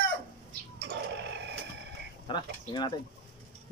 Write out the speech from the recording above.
Tara, tingnan natin.